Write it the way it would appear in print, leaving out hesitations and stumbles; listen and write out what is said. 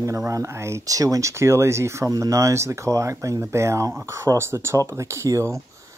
I'm going to run a 2-inch KeelEazy from the nose of the kayak, being the bow, across the top of the keel.